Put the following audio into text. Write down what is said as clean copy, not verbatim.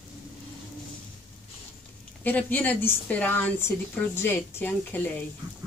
Era piena di speranze, di progetti anche lei.